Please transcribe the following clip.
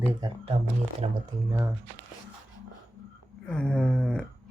கரெக்டாக மணி எத்தனை பார்த்தீங்கன்னா.